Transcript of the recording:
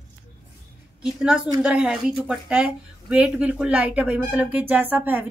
कितना सुंदर हैवी दुपट्टा है, वेट बिल्कुल लाइट है भाई, मतलब कि जैसा फैब्रिक।